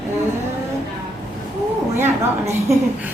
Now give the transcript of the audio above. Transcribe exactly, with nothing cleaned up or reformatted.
เออ โอ้บ่ยากดอกอันนี้